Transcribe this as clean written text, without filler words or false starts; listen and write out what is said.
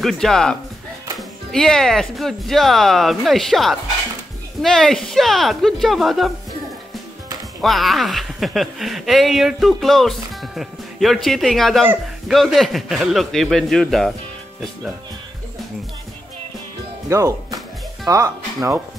Good job. Yes, good job. Nice shot. Nice shot. Good job, Adam. Wow. Hey, you're too close. You're cheating, Adam. Go there. Look, even Judah. Go. Ah, no.